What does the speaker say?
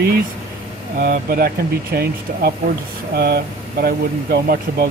But that can be changed upwards, but I wouldn't go much above.